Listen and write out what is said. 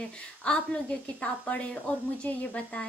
आप लोग ये किताब पढ़ें और मुझे ये बताएं।